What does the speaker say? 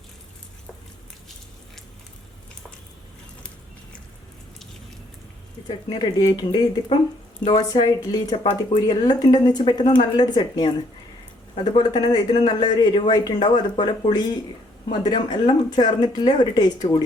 ഈ ചട്നി റെഡി ആയിട്ടുണ്ട്. ഇതിപ്പം ദോശ, ഇഡ്ഡലി, ചപ്പാത്തി, പൂരി എല്ലാത്തിന്റെ ഒന്നിച്ച് പറ്റുന്ന നല്ലൊരു ചട്നിയാണ്. അതുപോലെ തന്നെ ഇതിന് നല്ലൊരു എരിവായിട്ടുണ്ടാവും. അതുപോലെ പുളി, മധുരം എല്ലാം ചേർന്നിട്ടുള്ള ഒരു ടേസ്റ്റ് കൂടി.